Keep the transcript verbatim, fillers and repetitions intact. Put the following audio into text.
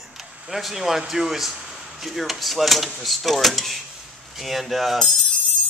The next thing you want to do is get your sled ready for storage, and uh,